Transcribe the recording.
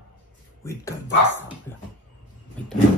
With canvas.